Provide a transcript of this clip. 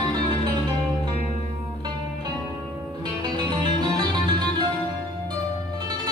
(no speech)